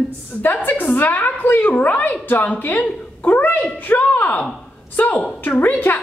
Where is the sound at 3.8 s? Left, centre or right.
Left.